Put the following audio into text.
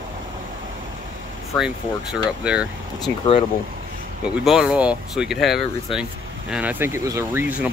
Frame forks are up there. It's incredible. But we bought it all so we could have everything, and I think it was a reasonable